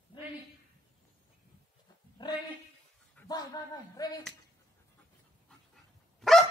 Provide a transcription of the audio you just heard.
Remy. Remy. Vai, vai, vai, Remy.